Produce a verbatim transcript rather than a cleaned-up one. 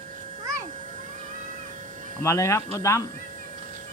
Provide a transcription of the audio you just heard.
เอามาเลยครับรถดำ